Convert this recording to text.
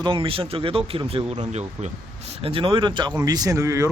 수동 미션 쪽에도 기름 제거를 한 적 없고요. 엔진 오일은 조금 미세 누유.